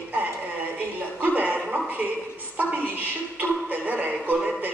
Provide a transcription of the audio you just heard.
È il governo che stabilisce tutte le regole.